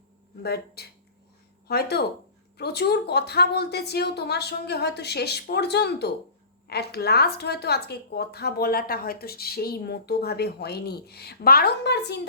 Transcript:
But হয়তো প্রচুর কথা বলতে চেয়েও তোমার সঙ্গে হয়তো শেষ পর্যন্ত অ্যাট লাস্ট হয়তো আজকে কথা বলাটা হয়তো সেই মতোভাবে হয়নি। বারংবার চিন্তা।